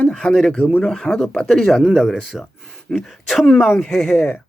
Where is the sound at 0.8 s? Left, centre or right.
Centre.